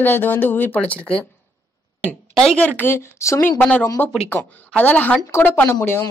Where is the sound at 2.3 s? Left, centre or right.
Centre.